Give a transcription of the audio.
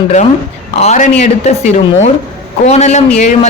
ஆரணி அடுத்த சிறுமூர், கோணலம் ஏழுமலை.